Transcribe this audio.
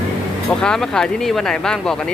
พ่อค้ามาขายที่นี่วันไหนบ้างบอกกัน